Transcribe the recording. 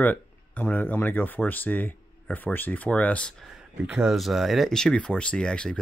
It. I'm gonna go 4C or 4C 4S because it should be 4C actually.